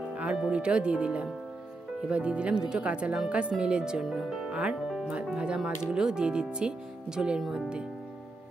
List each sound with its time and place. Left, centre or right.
0.1 s speech: centre